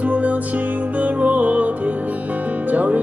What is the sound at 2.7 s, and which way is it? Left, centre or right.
Speech, right.